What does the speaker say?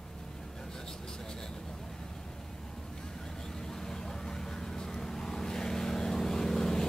That's the 6 91.